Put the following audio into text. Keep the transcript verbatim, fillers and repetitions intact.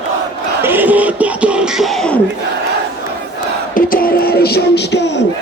এই মুহূর্তে দরকার বিচারের সংস্কার।